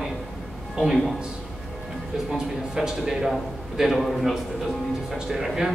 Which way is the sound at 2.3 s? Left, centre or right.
Centre.